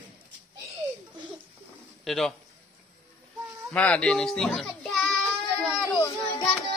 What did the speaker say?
Dedo. Ma de ning sning na.